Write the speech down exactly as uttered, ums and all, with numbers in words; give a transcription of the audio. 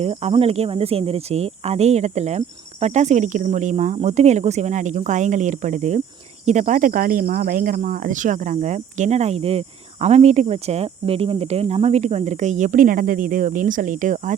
அவங்களுக்கே வந்து சேர்ந்துருச்சு. அதே இடத்துல பட்டாசு வெடிக்கிறது மூலியமா முத்துவேலுக்கும் சிவனாண்டிக்கும் காயங்கள் ஏற்படுது. இதை பார்த்த காளியம்மா பயங்கரமாக அதிர்ச்சி ஆகுறாங்க. என்னடா இது, அவன் வீட்டுக்கு வச்ச வெடி வந்துட்டு நம்ம வீட்டுக்கு வந்திருக்கு, எப்படி நடந்தது இது அப்படின்னு சொல்லிட்டு.